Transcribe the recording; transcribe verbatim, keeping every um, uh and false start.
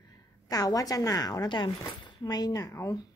กะว่าจะหนาวนะแต่ ไม่หนาว